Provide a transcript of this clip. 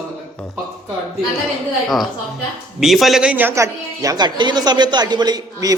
പക്ക അടിപൊളി. നല്ല വെന്ത് കഴിക്കണോ? സോഫ്റ്റാ. ബീഫ് അല്ലെങ്കിൽ ഞാൻ കട്ട് ചെയ്യുന്ന സമയത്ത് അടിപൊളി ബീഫ്.